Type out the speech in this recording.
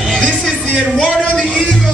This is the Eduardo the Eagle.